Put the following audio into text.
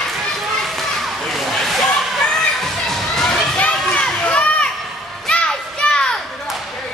Nice job!